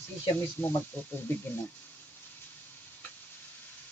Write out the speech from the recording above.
Siya mismo magtutubig na.